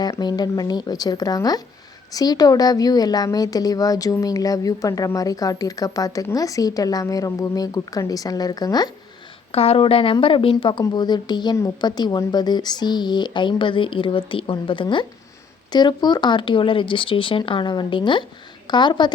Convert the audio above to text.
Maintain பண்ணி வச்சுருக்குறாங்க. சீட்டோட view எல்லாமே தெளிவாக ஜூமிங்கில் வியூ பண்ணுற மாதிரி காட்டியிருக்க, பார்த்துக்குங்க. சீட் எல்லாமே ரொம்பவுமே குட் கண்டிஷனில் இருக்குங்க. காரோட நம்பர் அப்படின்னு பார்க்கும்போது TN 39 CA 5029ங்க. திருப்பூர் ஆர்டிஓவில் ரெஜிஸ்ட்ரேஷன் ஆன வண்டிங்க. கார்.